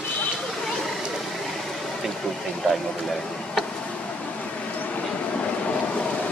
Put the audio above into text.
Thing tu thing dai ngô le.